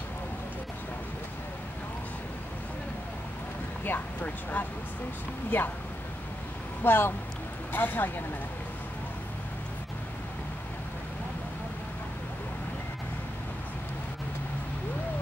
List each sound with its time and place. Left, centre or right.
3.8 s speech: left
6.8 s speech: left